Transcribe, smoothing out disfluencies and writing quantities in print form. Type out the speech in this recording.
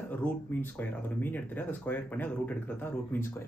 Root mean square. அதோட மீன் எடுத்துட்டு அதை ஸ்கொயர் பண்ணி அதை ரூட் எடுக்கிறது தான் root mean square.